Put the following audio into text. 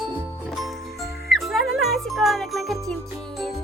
З ананасиком, як на картинці.